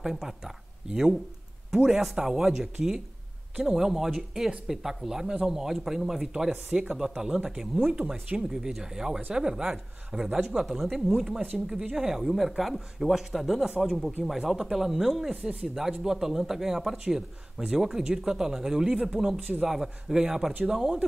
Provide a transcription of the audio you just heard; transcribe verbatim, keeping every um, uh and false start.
Para empatar. E eu, por esta odd aqui, que não é uma odd espetacular, mas é uma odd para ir numa vitória seca do Atalanta, que é muito mais time que o Villarreal, essa é a verdade. A verdade é que o Atalanta é muito mais time que o Villarreal. E o mercado, eu acho que está dando essa odd um pouquinho mais alta pela não necessidade do Atalanta ganhar a partida. Mas eu acredito que o Atalanta, o Liverpool não precisava ganhar a partida ontem.